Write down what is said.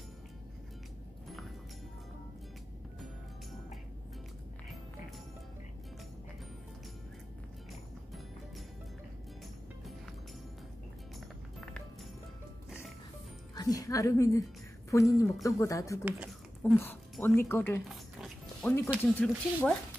아니, 아름이는 본인이 먹던 거 놔두고, 어머, 언니 거 지금 들고 튀는 거야?